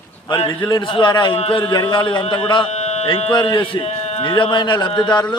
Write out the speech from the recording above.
మరి విజిలెన్స్ ద్వారా ఎంక్వైరీ జరగాలి. అంతా కూడా ఎంక్వైరీ చేసి నిజమైన లబ్ధిదారులు.